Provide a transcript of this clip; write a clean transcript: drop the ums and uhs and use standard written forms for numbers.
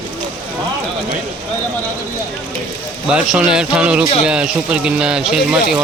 1298 રૂપિયા સુપર ગિરનાર સેજ માટી.